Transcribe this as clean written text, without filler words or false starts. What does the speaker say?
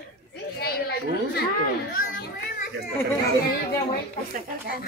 Ya está cargando.